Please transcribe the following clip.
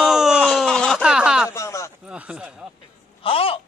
太棒了！好。